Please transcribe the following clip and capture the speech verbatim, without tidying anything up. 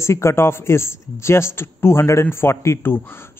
Cut off is just two hundred forty-two.